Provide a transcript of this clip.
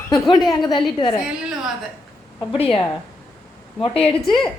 கொண்டு அங்கே தள்ளிட்டு வர. அப்படியா? மொட்டை அடிச்சு.